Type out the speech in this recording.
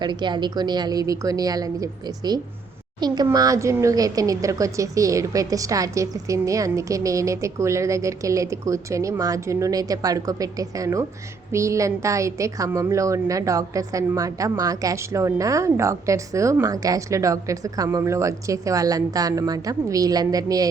అక్కడికి అది కొనియాలి ఇది కొనియాలని చెప్పేసి. ఇంకా మా జున్నుకి అయితే నిద్రకు వచ్చేసి ఏడుపు అయితే స్టార్ట్ చేసేసింది. అందుకే నేనైతే కూలర్ దగ్గరికి వెళ్ళి అయితే కూర్చొని మా జున్నునైతే పడుకోబెట్టేశాను. వీళ్ళంతా అయితే ఖమ్మంలో ఉన్న డాక్టర్స్ అన్నమాట. మా క్యాష్లో ఉన్న డాక్టర్స్, మా క్యాష్లో డాక్టర్స్ ఖమ్మంలో వర్క్ చేసే వాళ్ళంతా అన్నమాట. వీళ్ళందరినీ.